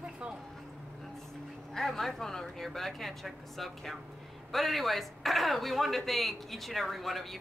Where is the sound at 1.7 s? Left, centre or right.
Centre.